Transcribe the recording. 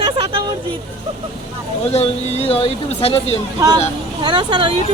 সাতা মসজিদ। ওই যে ইউটিউব চ্যানেল দিয়ে। হ্যাঁ, হ্যাঁ স্যার।